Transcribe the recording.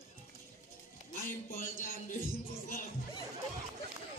I'm Paul John Wenceslao.